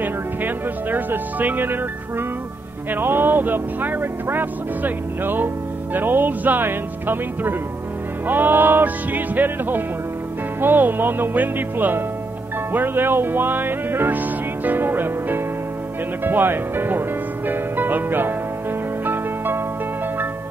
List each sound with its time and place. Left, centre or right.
0.0 s speech: right
2.9 s music: right
17.5 s speech: right
19.0 s zither: right